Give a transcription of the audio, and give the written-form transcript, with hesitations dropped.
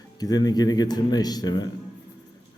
Gideni geri getirme işlemi.